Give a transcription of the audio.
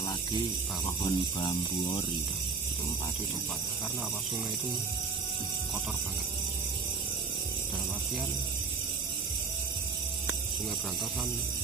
Lagi pohon bambu ori. Itu tempatnya. Karena apa? Sungai itu kotor banget. Dalam artian Sungai Brantasan.